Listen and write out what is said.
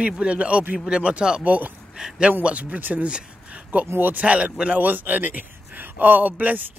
People them, the old people them I talk about, them watch Britain's Got More Talent when I was in it. Oh, bless.